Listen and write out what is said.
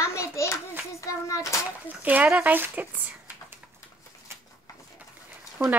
Med det, det sidste, hun har. Ja, det er rigtigt. Hun